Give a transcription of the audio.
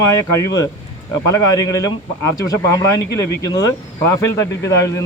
കഴിവ് പല കാര്യങ്ങളിലും ആർച്ച് ബിഷപ്പ് പാംപ്ലാനിക്ക് ലഭിക്കുന്നത് റാഫേൽ തട്ടിൽ പിതാവിൽ.